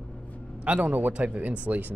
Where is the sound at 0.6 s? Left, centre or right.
Right.